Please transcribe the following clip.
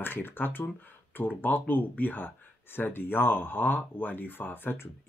Khirkatun turbatu biha sediyaha ve lifafetun.